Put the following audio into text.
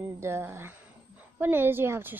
And one is you have to